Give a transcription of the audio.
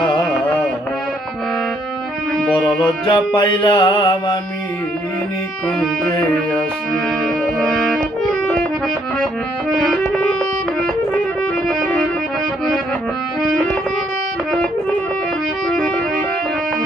বড় লজ্জা পাইলাম আমি নিকুঞ্জে আসিয়া।